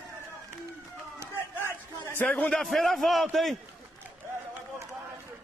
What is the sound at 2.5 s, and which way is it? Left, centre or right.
A man's voice, centre.